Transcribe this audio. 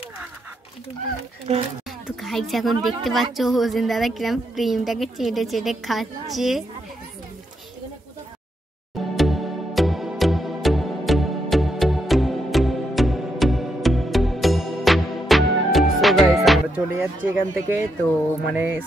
তো গাইস এখন দেখতে পাচ্ছ হোসেন দাদা কিরম ক্রিমটাকে চেটে চেটে খাচ্ছে। সো গাইস আমরা চলে যাচ্ছি এখান থেকে। তো মানে।